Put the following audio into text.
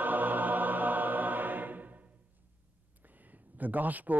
The Gospel.